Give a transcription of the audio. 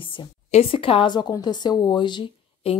Esse caso aconteceu hoje, em